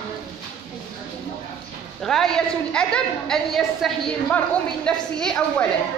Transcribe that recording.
غاية الأدب أن يستحيي المرء من نفسه أولا.